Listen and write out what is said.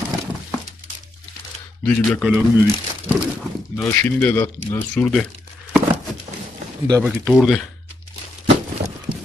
دې کې بیا کلرونه دي، دا شین دی، دا سور دی، دا پکې تور دی.